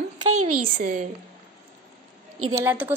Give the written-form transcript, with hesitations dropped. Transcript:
கைவீசு. இது எல்லாத்துக்கும்.